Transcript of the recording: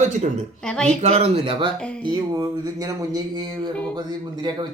വെച്ചിട്ടുണ്ട്. ഈ കളറൊന്നുമില്ല. അപ്പൊ ഈ ഇതിങ്ങനെ മുഞ്ഞി ഈ മുന്തിരിയൊക്കെ.